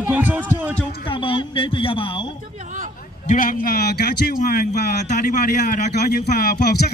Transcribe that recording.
Cú sút chưa trúng tà bóng đến từ Gia Bảo. Dù rằng cả Chiêu Hoàng và Tadimadia đã có những pha phối hợp rất.